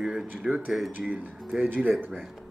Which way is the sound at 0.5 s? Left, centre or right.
Centre.